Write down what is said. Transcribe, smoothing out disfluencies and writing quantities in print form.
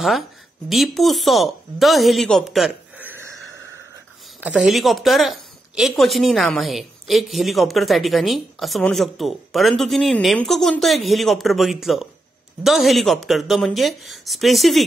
हा, Deepu saw the helicopter. आता helicopter एक वचनी नाम आहे, एक हेलिकॉप्टर त्या ठिकाणी असं म्हणू शकतो. परंतु तिने नेमकं कोणतं एक हेलिकॉप्टर बघितलं? The helicopter, the म्हणजे स्पेसिफिक.